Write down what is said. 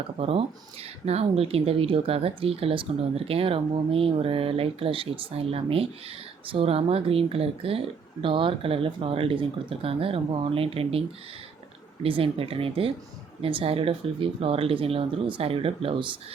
பார்க்க போகிறோம். நான் உங்களுக்கு இந்த வீடியோக்காக 3 கலர்ஸ் கொண்டு வந்திருக்கேன். ரொம்பவுமே ஒரு light colour shades தான் எல்லாமே. ஸோ ராமா க்ரீன் கலருக்கு டார்க் கலரில் ஃப்ளாரல் டிசைன் கொடுத்துருக்காங்க. ரொம்ப online trending design pattern இது. தென் சாரியோட full view floral டிசைனில் வந்துடும். சாரியோட ப்ளவுஸ்.